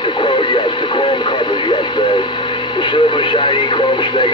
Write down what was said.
The chrome, yes, the chrome covers, yes, the silver shiny chrome snake.